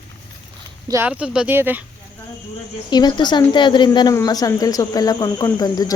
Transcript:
ಜಾರ್ತದ ಬದಿ ಇದೆ. ಇವತ್ತು ಸಂತೆ, ಅದರಿಂದ ನಮ್ಮಮ್ಮ ಸಂತೆಲಿ ಸೊಪ್ಪೆಲ್ಲ ಕೊಂಡ್ಕೊಂಡು ಬಂದು.